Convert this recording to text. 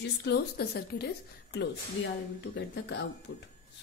Is closed, the circuit is closed. We are able to get the output.